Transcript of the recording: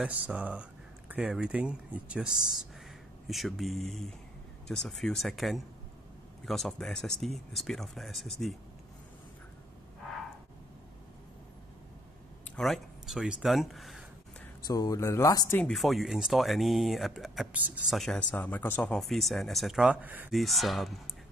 Let's clear everything. It should be just a few seconds because of the SSD, the speed of the SSD. Alright, so it's done. So the last thing before you install any apps such as Microsoft Office and etc., this